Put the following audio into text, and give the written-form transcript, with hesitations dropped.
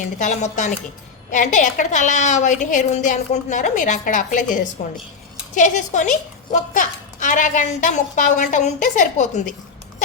తల మొత్తానికి. అంటే ఎక్కడ తల వైట్ హెయిర్ ఉంది అనుకుంటున్నారో మీరు అక్కడ అప్లై చేసేసుకోండి. చేసేసుకొని ఒక్క అరగంట ముప్పావు గంట ఉంటే సరిపోతుంది.